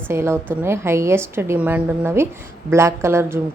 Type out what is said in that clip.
Sale అవుతున్నాయి. Highest demand ఉన్నవి black colour.